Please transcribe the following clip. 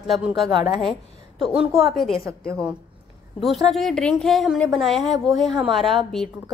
मतलब उनका गाढ़ा है, तो उनको आप ये दे सकते हो। दूसरा जो ये ड्रिंक है हमने बनाया है वो है हमारा बीटरूट का।